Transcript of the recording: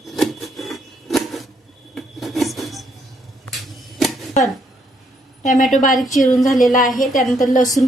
Tomato बारीक चिरून झालेला आहे. त्यानंतर लसूण.